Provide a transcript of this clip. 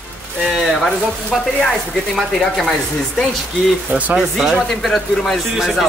Vários outros materiais, porque tem material que é mais resistente, que exige uma temperatura mais alta.